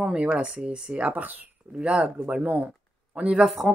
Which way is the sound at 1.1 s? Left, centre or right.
Right.